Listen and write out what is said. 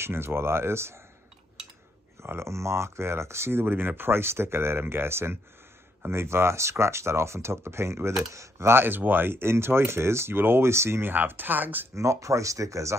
Is what that is. Got a little mark there. I can see there would have been a price sticker there, I'm guessing. And they've scratched that off and took the paint with it. That is why in Toyfairs, you will always see me have tags, not price stickers.